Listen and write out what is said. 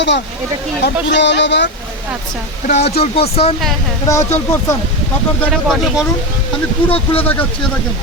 এটা কি? আর পুরো অল ওভার। আচ্ছা। এটা আঁচল পোর্শন। হ্যাঁ, হ্যাঁ। এটা আঁচল পোর্শন। আপনার দেখা থাকলে বলুন, আমি পুরো খুলে দেখাচ্ছি, দেখেন।